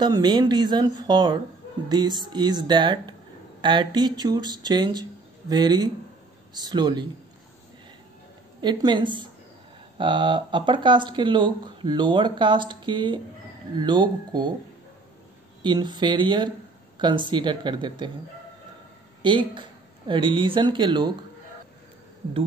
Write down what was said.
The main reason for this is that attitudes change very slowly. It means upper caste के लोग lower caste के लोग को inferior consider कर देते हैं। एक रिलीजन के लोग।